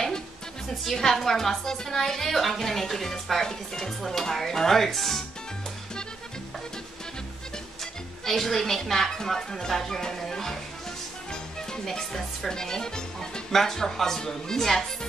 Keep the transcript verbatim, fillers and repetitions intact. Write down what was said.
Since you have more muscles than I do, I'm gonna make you do this part because it gets a little hard. All right. I usually make Matt come up from the bedroom and mix this for me. Matt's her husband. Yes.